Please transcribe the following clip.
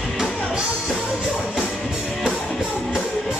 I got no choice. I gotta go to the